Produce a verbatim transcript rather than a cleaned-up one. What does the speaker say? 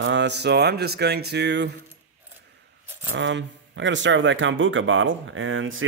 Uh, so I'm just going to, um, I'm gonna start with that kombucha bottle and see